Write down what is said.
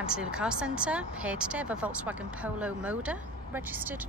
Cantilever Car Centre, here today I have a Volkswagen Polo Moda, registered